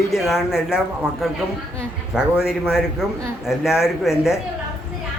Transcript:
Video കാണുന്ന എല്ലാ മക്കൾക്കും സഹോദരിമാർക്കും എല്ലാവർക്കും എന്റെ.